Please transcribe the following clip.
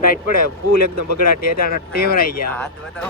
Tight પડે ફૂલ એકદમ બગડાટી, અચાનક ટેવરાઈ ગયા. હાથ બતાવો.